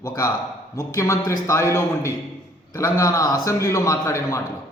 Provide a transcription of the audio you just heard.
ఒక ముఖ్యమంత్రి స్థాయిలో ఉండి తెలంగాణ అసెంబ్లీలో మాట్లాడిన మాటలు.